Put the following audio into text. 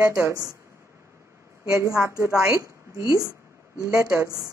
Letters. Here you have to write these letters.